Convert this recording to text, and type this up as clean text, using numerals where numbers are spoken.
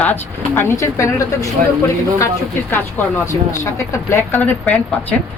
কাজ, আর নিচের প্যানেলটাতে সুন্দর করে কিন্তু কাটচুপির কাজ করানো আছে। সাথে একটা ব্ল্যাক কালারের প্যান্ট পাচ্ছেন।